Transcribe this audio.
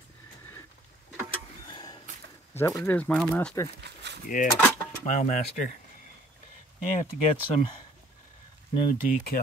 Is that what it is, Milemaster? Yeah, Milemaster. You have to get some new decal.